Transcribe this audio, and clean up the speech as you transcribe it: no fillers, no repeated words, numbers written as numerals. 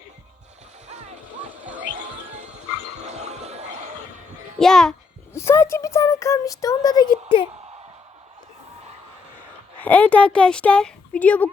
Ya sadece bir tane kalmıştı, onda da gitti. Evet arkadaşlar, video bu.